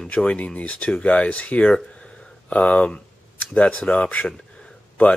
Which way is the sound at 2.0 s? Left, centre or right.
Left.